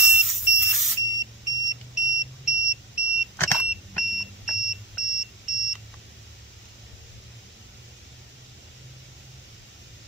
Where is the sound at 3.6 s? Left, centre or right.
Centre.